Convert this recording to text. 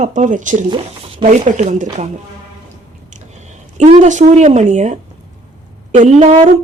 வச்சிருந்து வழிபட்டு வந்திருக்காங்க. இந்த சூரியமணியை எல்லாரும்